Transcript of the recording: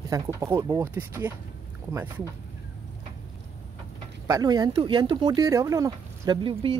Sangkut perut bawah tu sikit eh. Komatsu. Pak Long yang tu model dia apa Long? WB.